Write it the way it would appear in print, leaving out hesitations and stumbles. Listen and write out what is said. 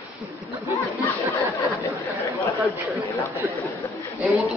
Ni